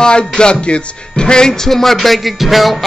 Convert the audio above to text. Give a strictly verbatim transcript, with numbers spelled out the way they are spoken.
Five ducats came to my bank account.